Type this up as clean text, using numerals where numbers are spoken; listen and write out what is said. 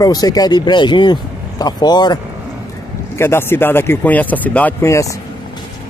Pra você que é de Brejinho, tá fora, que é da cidade aqui, conhece a cidade, conhece.